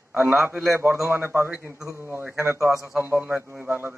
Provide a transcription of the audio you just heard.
আর না পেলে বর্ধমানে পাবে, কিন্তু এখানে তো আসা সম্ভব নয়, তুমি বাংলাদেশ।